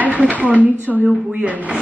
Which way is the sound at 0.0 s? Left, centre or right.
Right.